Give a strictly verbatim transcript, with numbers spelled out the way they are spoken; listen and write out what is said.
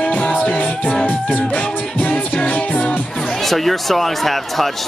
So your songs have touched